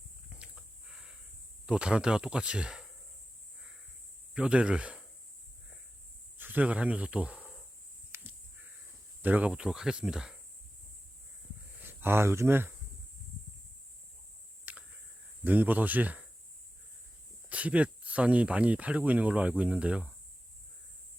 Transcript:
또 다른 때와 똑같이 뼈대를 수색을 하면서 또 내려가 보도록 하겠습니다. 아, 요즘에 능이버섯이 티벳산이 많이 팔리고 있는 걸로 알고 있는데요.